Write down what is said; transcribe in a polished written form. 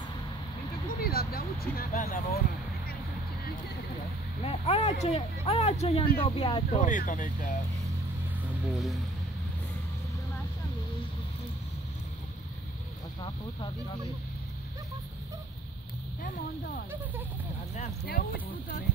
Mint a gumilabda, úgy csináltam. Benne van. Mert alacsonyan dobjátok. Borítani kell. A bowling. De már semmi nincs itt. Most már futhat, Gabi. Nem mondod? Hát nem De úgy futott.